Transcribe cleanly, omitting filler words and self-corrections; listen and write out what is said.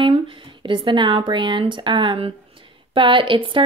It is the Now brand, but it started.